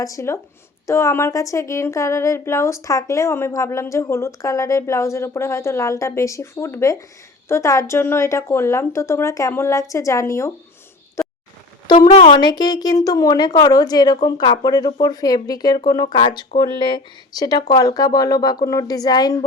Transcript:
ছিল। তো আমার কাছে গ্রিন কালারের ব্লাউজ থাকলেও আমি ভাবলাম যে হলুদ কালারের ব্লাউজের উপরে হয়তো লালটা বেশি ফুটবে, তো তার জন্য এটা করলাম। তো তোমরা কেমন লাগছে জানিও। তো তোমরা অনেকেই কিন্তু মনে করো যে এরকম কাপড়ের উপর ফেব্রিকের কোনো কাজ করলে, সেটা কলকা বলো বা কোনো ডিজাইন।